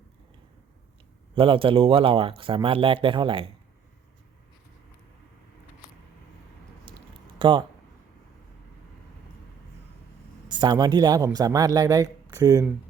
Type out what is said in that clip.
แล้วเราจะรู้ว่าเราสามารถแลกได้เท่าไหร่ ก็ 3 วันที่แล้วผมสามารถแลกได้คืน